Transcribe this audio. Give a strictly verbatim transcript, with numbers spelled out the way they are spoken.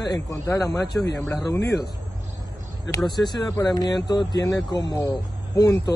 Encontrar a machos y hembras reunidos. El proceso de apareamiento tiene como punto